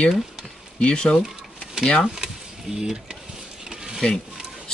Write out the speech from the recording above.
Hier zo. Ja? Hier. Oké.